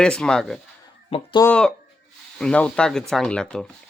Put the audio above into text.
माग. मग तो नव्हता ग चांगला तो.